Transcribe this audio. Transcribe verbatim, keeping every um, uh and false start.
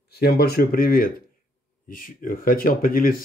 Всем большой привет! Хотел поделиться.